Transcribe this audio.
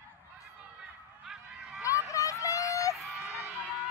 Go Grizzlies!